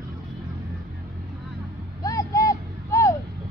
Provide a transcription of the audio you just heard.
Guard left, forward.